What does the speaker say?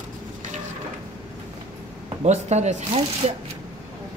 머스타드 살짝.